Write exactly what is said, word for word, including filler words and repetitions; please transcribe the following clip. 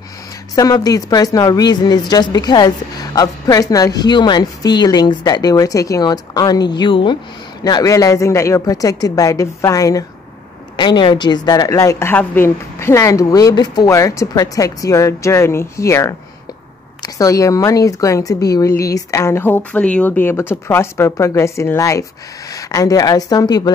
Some of these personal reasons is just because of personal human feelings that they were taking out on you, not realizing that you're protected by divine energies that are, like have been planned way before to protect your journey here. So your money is going to be released, and hopefully you'll be able to prosper, progress in life. And there are some people